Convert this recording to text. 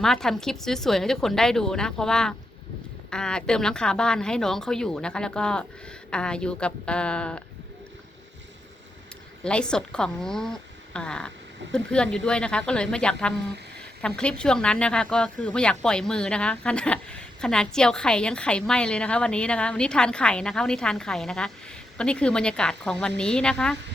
มารถทำคลิปสวยๆให้ทุกคนได้ดูนะ เพราะว่า เติมหลังคาบ้านให้น้องเขาอยู่นะคะ แล้วก็ อยู่กับ ไลฟ์สดของ เพื่อนๆอยู่ด้วยนะคะ ก็เลยไม่อยากทำคลิปช่วงนั้นนะคะ ก็คือไม่อยากปล่อยมือนะคะ ขนาดเจียวไข่ยังไข่ไหม้เลยนะคะ วันนี้นะคะ วันนี้ทานไข่นะคะ วันนี้ทานไข่นะคะ ก็นี่คือบรรยากาศของวันนี้นะคะ